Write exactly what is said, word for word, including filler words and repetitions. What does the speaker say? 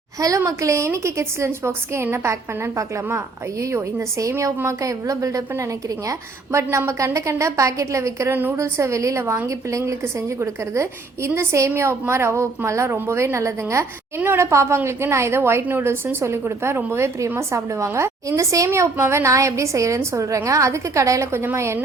Hello மக்களே, இன்னைக்கு kids lunch பாக்ஸ்க்கு என்ன பேக் பண்ணேன்னு பார்க்கலாமா? ஐயோ, இந்த சேமியா உப்புமாக்கா எவ்வளோ பில்டப்னு நினைக்கிறீங்க. பட் நம்ம கண்ட கண்ட பேக்கெட்டில் விற்கிற நூடுல்ஸை வெளியில் வாங்கி பிள்ளைங்களுக்கு செஞ்சு கொடுக்கறது இந்த சேமியா உப்புமா, ரவை உப்புமாலாம் ரொம்பவே நல்லதுங்க. என்னோட பாப்பாங்களுக்கு நான் இதை ஒயிட் நூடுல்ஸ்னு சொல்லி கொடுப்பேன். ரொம்பவே பிரியமாக சாப்பிடுவாங்க. இந்த சேமியா உப்புமாவை நான் எப்படி செய்கிறேன்னு சொல்கிறேங்க. அதுக்கு கடாயில் கொஞ்சமாக எண்ணெய்.